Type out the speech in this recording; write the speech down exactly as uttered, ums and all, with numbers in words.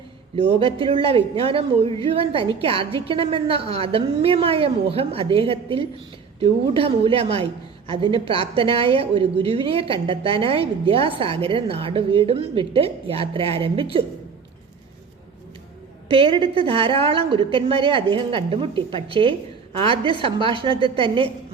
ലോകത്തിലുള്ള വിജ്ഞാനം മുഴുവൻ തനിക്ക് ആർജിക്കണമെന്ന അദമ്യമായ മോഹം അദ്ദേഹത്തിൽ രൂഢമൂലമായി. അതിന് പ്രാപ്തനായ ഒരു ഗുരുവിനെ കണ്ടെത്താനായി വിദ്യാസാഗരൻ നാടുവീടും വിട്ട് യാത്ര ആരംഭിച്ചു. പേരെടുത്ത ധാരാളം ഗുരുക്കന്മാരെ അദ്ദേഹം കണ്ടുമുട്ടി. പക്ഷേ ആദ്യ സംഭാഷണത്തിൽ തന്നെ.